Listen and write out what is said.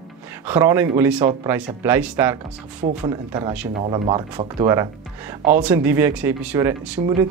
Graan- en oliesaadpryse bly sterk as gevolg van internasionale markfaktore. Als in die week se episode, so moet dit